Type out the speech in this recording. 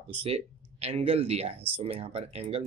उसे एंगल दिया है। सो मैं यहाँ पर एंगल।